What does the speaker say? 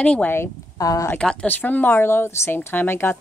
Anyway, I got this from Marlo the same time I got